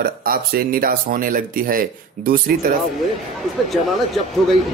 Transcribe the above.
आपसे निराश होने लगती है। दूसरी तरफ हुए उसमें जमानत जब्त हो गई।